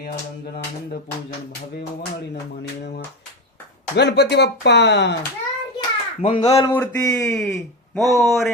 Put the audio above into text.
अलंगनानंद पूजन भावे वाळीन म्हणे नमा. गणपती बाप्पा मंगल मूर्ती मोरया.